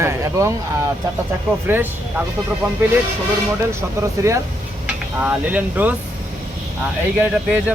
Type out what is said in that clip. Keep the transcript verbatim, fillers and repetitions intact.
এবং আহ, চারটা চাক্কা ফ্রেশ, কাগজপত্র কমপ্লিট, ষোলোর মডেল, সতেরো সিরিয়াল, লিলেন ডোজ। এই গাড়িটা পেয়ে যাবেন।